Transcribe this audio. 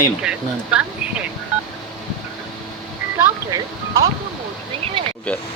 9. बंद है। Starter auto mode में है। Okay.